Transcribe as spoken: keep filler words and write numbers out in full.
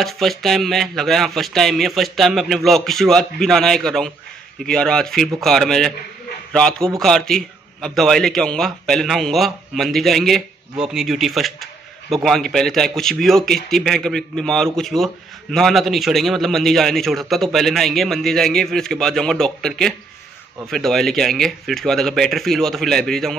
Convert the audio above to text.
आज first time मैं लग रहा है, हाँ फर्स्ट टाइम ही है, फर्स्ट टाइम मैं अपने व्लॉग की शुरुआत बिना नहाए कर रहा हूँ, क्योंकि यार आज फिर बुखार मेरे रात को बुखार थी। अब दवाई लेके आऊँगा, पहले नहाऊँगा, मंदिर जाएंगे, वो अपनी ड्यूटी फर्स्ट भगवान की पहले, चाहे कुछ भी हो, कितनी भयंकर बीमार हो, कुछ भी हो, नहाना तो नहीं छोड़ेंगे, मतलब मंदिर जाना नहीं छोड़ सकता। तो पहले नहाएंगे, मंदिर जाएंगे, फिर उसके बाद जाऊँगा डॉक्टर के और फिर दवाई लेके आएंगे। फिर उसके बाद अगर बेटर फील हुआ तो फिर लाइब्रेरी जाऊँगा।